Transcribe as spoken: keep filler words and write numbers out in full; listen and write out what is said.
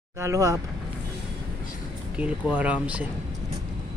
निकालो आप कील को आराम से।